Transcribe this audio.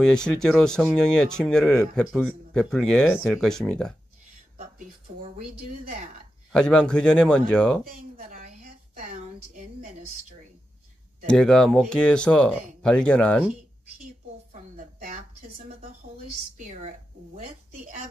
후에 실제로 성령의 침례를 베풀게 될 것입니다. 하지만 그 전에 먼저 내가 목회에서 발견한